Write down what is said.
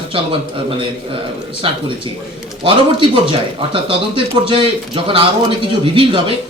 চলমান মানে স্টার্ট করেছি। পরবর্তী পর্যায়ে অর্থাৎ তদন্তের পর্যায়ে যখন আরও অনেক কিছু রিভিলড হবে।